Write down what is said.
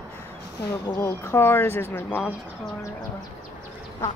Little old cars. There's my mom's car. Not